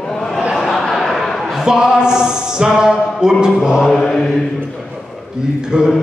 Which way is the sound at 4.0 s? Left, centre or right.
Centre.